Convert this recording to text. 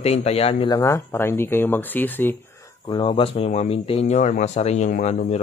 Tayaan nyo lang ha, para hindi kayo magsisi kung lumabas mo yung mga maintain nyo or mga sarin yung mga numero.